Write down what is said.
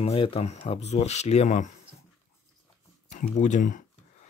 На этом обзор шлема будем.